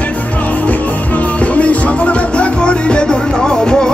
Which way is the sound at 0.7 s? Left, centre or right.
Left.